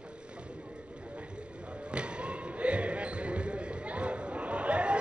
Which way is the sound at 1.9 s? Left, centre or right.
Right.